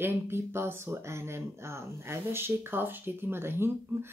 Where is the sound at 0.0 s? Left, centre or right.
Right.